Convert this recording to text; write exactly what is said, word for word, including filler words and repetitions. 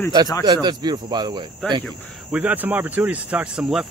That's, that, that's beautiful, by the way. Thank, Thank you. you. We've had some opportunities to talk to some left.